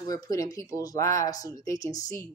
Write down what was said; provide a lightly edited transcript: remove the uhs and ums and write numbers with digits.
We're put in people's lives so that they can see.